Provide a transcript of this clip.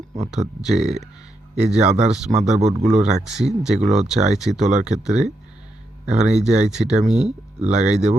অর্থাৎ যে এই যে আদার্স মাদারবোর্ডগুলো রাখছি, যেগুলো হচ্ছে আইসি তোলার ক্ষেত্রে। এখন এই যে আইসিটা আমি লাগাই দেব।